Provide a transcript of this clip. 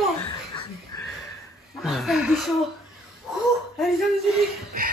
Namaste. Allez, allez.